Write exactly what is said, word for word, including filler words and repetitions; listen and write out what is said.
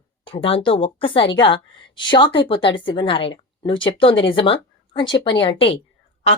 దాంతో ఒక్కసారిగా షాక్ అయిపోతాడు శివనారాయణ. నువ్వు చెప్తోంది నిజమా అని చెప్పని అంటే. ఆ.